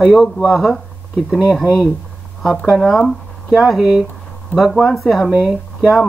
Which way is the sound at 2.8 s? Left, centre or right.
Centre.